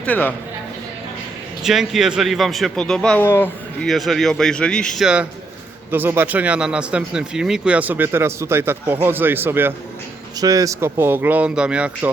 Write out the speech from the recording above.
Tyle. Dzięki, jeżeli Wam się podobało i jeżeli obejrzeliście. Do zobaczenia na następnym filmiku. Ja sobie teraz tutaj tak pochodzę i sobie wszystko pooglądam, jak to.